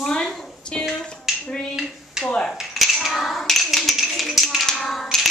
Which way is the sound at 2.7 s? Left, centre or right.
Centre.